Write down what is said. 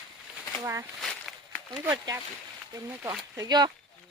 เพราะว่า ผมกดจับเป็นมือกล่องถือโย